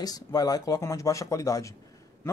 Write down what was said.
vai lá e coloca uma de baixa qualidade.